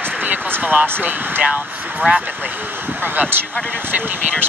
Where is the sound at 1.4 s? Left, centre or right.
Right.